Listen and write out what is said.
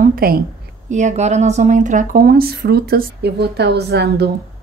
Não tem. E agora nós vamos entrar com as frutas. Eu vou estar usando.